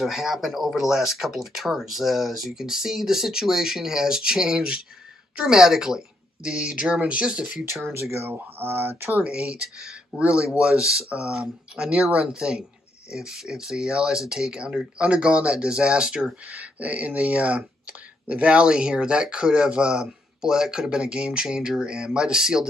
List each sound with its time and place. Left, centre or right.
0.0 s speech: centre
7.9 s speech: right
8.3 s speech: right
9.2 s speech: right
16.4 s speech: right; by 22.7 s centre